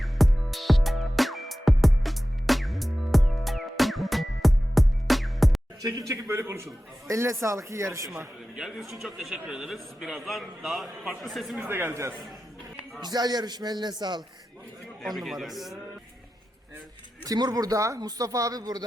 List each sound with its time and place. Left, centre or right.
0.0 s music: centre
5.8 s a man's voice: right
8.5 s a man's voice: centre
11.7 s a man's voice: right
13.0 s speech: right
15.0 s a man's voice: centre
17.2 s speech: right